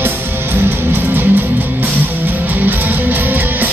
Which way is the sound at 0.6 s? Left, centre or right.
Right.